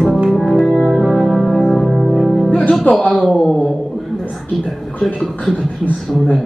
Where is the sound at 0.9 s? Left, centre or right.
Centre.